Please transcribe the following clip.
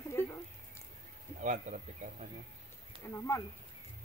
Aguanta la picada. En las manos.